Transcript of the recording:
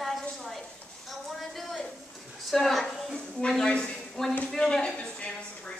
I just like, I want to do it. So when you feel that Can you get Miss Janice a bracelet?